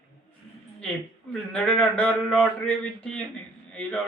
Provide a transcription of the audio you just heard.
എന്നിട്ട് 2 കൊല്ലം ലോട്ടറി വിറ്റ് ഞാൻ. ഈ.